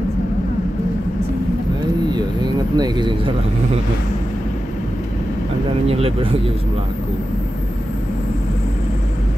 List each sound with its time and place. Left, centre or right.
2.1 s vehicle: centre
5.9 s speech: right